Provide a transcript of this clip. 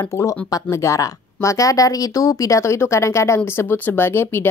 Negara. Maka dari itu, pidato itu kadang-kadang disebut sebagai pidato.